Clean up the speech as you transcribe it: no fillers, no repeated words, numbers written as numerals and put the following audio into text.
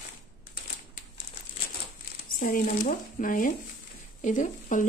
Saree number 9. இது பல்லு.